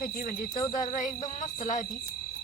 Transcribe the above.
म्हणजे चवदार एकदम मस्त लागती.